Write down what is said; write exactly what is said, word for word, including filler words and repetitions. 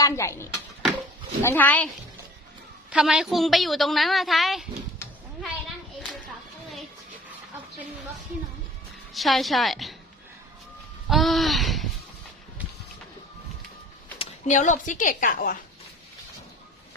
านใหญ่นี่ แตงไทย ทำไมคุงไปอยู่ตรงนั้นล่ะไทย น้องไทยนั่งเองคือสาวก็เลย เอาเป็นรถที่น้อง ใช่ใช่ อ้าย เหนียวหลบสิเกะกะว่ะ